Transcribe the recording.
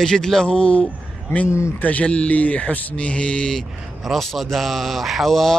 يجد له من تجلي حسنه رصدا. حوى.